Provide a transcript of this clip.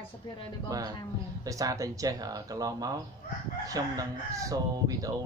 80% ដែលបងថាមែន ដោយសារតែអញ្ចេះកន្លងមកខ្ញុំនឹងសូវីដេអូ។